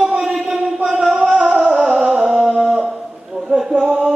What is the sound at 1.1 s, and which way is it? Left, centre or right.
Music, centre.